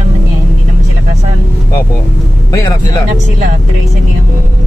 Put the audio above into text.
Naman niya, hindi naman sila kasal. Opo. May anak sila. Anak sila, Tracy niyang.